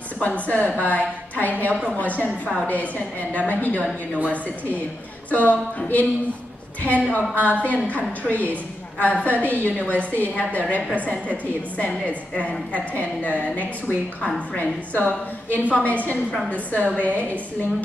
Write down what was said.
Sponsored by Thai Health Promotion Foundation and the Mahidol University. So in 10 of ASEAN countries, 30 universities have the representatives sent and attend the next week conference. So information from the survey is linked.